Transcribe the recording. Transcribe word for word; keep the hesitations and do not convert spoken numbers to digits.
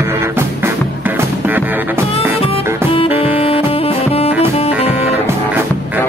(no speech)